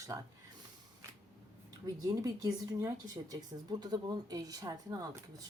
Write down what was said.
Ve yeni bir gizli dünya keşfedeceksiniz. Burada da bunun işaretini aldık.